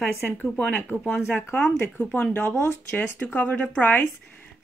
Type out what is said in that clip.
Cent coupon at coupons.com. The coupon doubles just to cover the price.